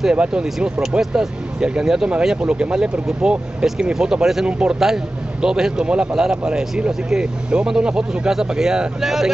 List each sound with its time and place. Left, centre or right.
0.0 s speech: centre
4.5 s a man's voice: centre
4.7 s speech: centre